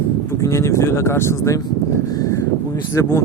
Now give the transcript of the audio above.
Bugün yeni videoyla karşınızdayım. Bugün size bu